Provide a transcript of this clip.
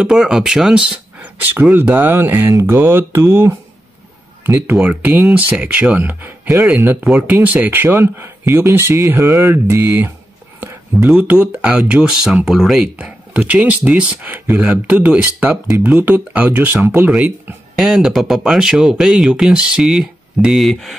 For options, scroll down and go to networking section. Here in networking section, you can see here the Bluetooth audio sample rate. To change this, you'll have to do is tap the Bluetooth audio sample rate and the pop-up are show. Okay, you can see the